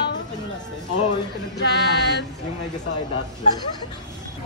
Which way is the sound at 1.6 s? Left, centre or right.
Left.